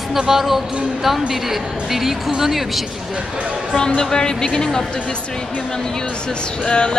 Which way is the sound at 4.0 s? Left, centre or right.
Left.